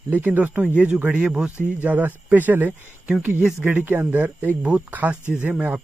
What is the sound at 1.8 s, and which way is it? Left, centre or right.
Speech, right.